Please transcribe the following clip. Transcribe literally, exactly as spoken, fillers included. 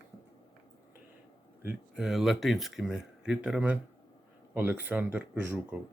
Латинськими літерами Олександр Жуков.